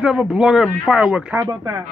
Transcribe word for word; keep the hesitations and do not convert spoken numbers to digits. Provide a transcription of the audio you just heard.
Have a blog of fireworks. How about that?